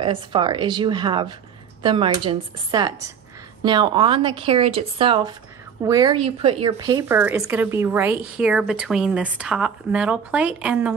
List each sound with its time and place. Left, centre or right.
0.0 s speech: centre